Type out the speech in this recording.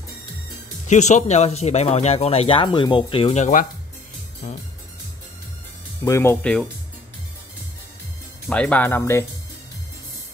Thiếu shop nha, 3cc 7 màu nha, con này giá 11 triệu nha các bác. 11 triệu. 735D.